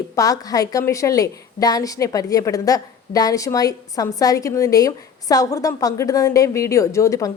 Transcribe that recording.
പാക് ഹൈക്കമ്മീഷനിലെ ഡാനിഷിനെ പരിചയപ്പെടുന്നത്. ഡാനിഷുമായി സംസാരിക്കുന്നതിന്റെയും സൗഹൃദം പങ്കിടുന്നതിന്റെയും വീഡിയോ ജ്യോതി.